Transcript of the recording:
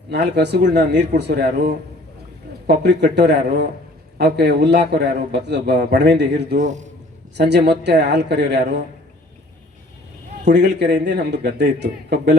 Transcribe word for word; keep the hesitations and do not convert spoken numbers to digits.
ನಾಲ್ಕು ಹಸುಗಳನ್ನ ನೀರು ಕುಡಿಸೋರು ಯಾರು? ಕೊಪ್ರಿ ಕಟ್ಟೋರು ಯಾರು? ಅವಕ್ಕೆ ಹುಲ್ಲಾಕೋರು ಯಾರು? ಭತ್ತದ ಬ- ಬಣವೆಯಿಂದ ಹಿರಿದು ಸಂಜೆ ಮತ್ತೆ ಹಾಲು ಕರಿಯೋರು ಯಾರು? ಕುಣಿಗಲ್ ಕೆರೆಯಿಂದ ನಮ್ಮದು ಗದ್ದೆ ಇತ್ತು, ಕಬ್ಬೆಲ್ಲ.